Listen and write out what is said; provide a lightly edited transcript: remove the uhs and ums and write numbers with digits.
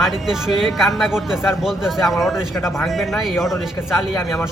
মাটিতে শুয়ে কান্না করতেছে আর বলতেছে, আমার অটো রিক্সাটা ভাঙবেন না, এই অটো রিক্সা চালিয়ে আমি আমার